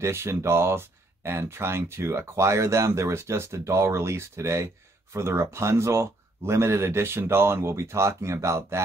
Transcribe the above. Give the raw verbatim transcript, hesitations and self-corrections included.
Edition dolls and trying to acquire them. There was just a doll release today for the Rapunzel limited edition doll, and we'll be talking about that.